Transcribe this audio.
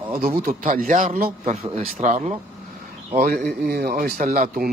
Ho dovuto tagliarlo per estrarlo, ho installato un